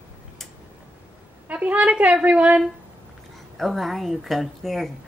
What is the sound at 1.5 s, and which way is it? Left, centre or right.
A woman's voice, right.